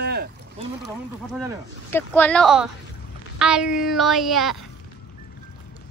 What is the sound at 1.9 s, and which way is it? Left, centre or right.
Speech, centre.